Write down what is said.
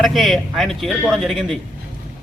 ఇక్కడికి ఆయన చేరుకోవడం జరిగింది.